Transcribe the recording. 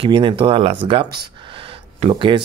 Aquí vienen todas las gaps, lo que es.